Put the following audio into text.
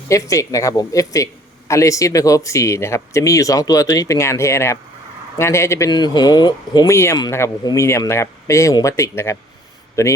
เอฟเฟกนะครับผมเอฟเฟก Alesis Micro 4นะครับจะมีอยู่ 2 ตัวตัวนี้เป็นงานแท้นะครับ งานแท้จะเป็นหูมีเนียมนะครับหูมีเนียมนะครับ ไม่ใช่หูพลาสติกนะครับ ตัวนี้